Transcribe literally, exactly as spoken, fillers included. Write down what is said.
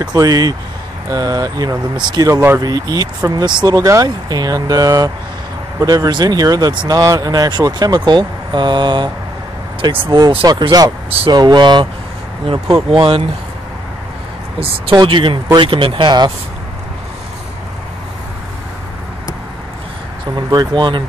Basically, uh, you know, the mosquito larvae eat from this little guy, and uh, whatever's in here that's not an actual chemical uh, takes the little suckers out. So uh, I'm gonna put one. I was told you can break them in half. So I'm gonna break one and